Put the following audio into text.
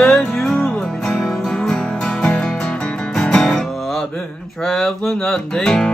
Said you love me too. I've been traveling night and day.